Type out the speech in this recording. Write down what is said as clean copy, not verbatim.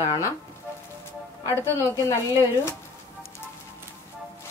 ആണ്. അടുത്ത് നോക്കി നല്ലൊരു